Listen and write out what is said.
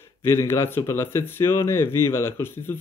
Vi ringrazio per l'attenzione, viva la Costituzione!